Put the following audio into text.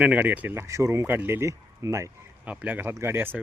गाडी घेतलेली, शोरूम काढलेली नाही. आपल्या घरात गाडी असावी.